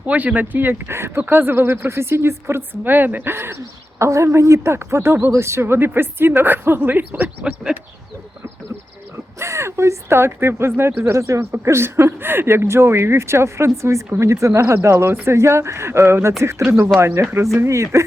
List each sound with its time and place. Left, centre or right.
0.0 s a woman's voice: right
9.4 s speech: right